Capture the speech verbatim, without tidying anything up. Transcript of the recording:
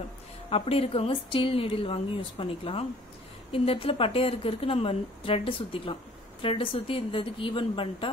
அப்படி இருக்கவங்க steel needle வாங்கி யூஸ் பண்ணிக்கலாம். இந்த இடத்துல பட்டையாக இருக்கிறதுக்கு நம்ம த்ரெட்டு சுற்றிக்கலாம். த்ரெட்டு சுற்றி இந்த இதுக்கு ஈவன் பண்ணிட்டா.